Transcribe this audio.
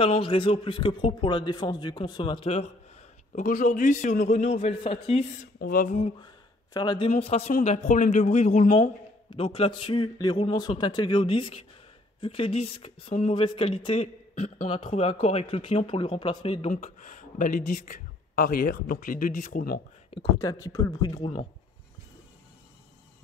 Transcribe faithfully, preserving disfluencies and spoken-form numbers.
Challenge Réseau Plus que Pro pour la défense du consommateur. Donc aujourd'hui, sur une Renault Vel Satis, on va vous faire la démonstration d'un problème de bruit de roulement. Donc là-dessus, les roulements sont intégrés au disque. Vu que les disques sont de mauvaise qualité, on a trouvé accord avec le client pour lui remplacer donc bah, les disques arrière, donc les deux disques roulements. Écoutez un petit peu le bruit de roulement.